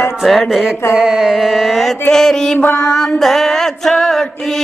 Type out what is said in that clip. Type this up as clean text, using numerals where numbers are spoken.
चढ़ के तेरी बांध छोटी।